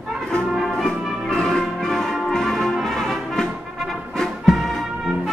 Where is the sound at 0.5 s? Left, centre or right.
Centre.